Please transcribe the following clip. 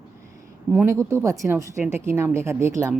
মনে করতেও পারছি না অবশ্য ট্রেনটা কী নাম লেখা দেখলাম।